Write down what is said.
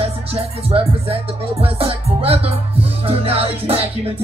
And checkers represent the Midwest sect forever. From knowledge and acumen.